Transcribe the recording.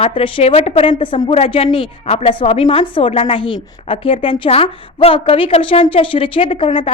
मात्र शेवटपर्यंत शंभूराजांनी आपला स्वाभिमान सोडला नाही. अखेर त्यांच्या व कवी कलशांच्या शिरछेद करण्यात.